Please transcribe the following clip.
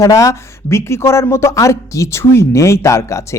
ছাড়া বিক্রি করার মতো আর কিছুই নেই তার কাছে।